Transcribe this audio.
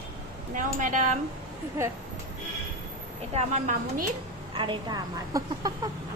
নাও madam, এটা আমার মামুনির আর এটা আমার।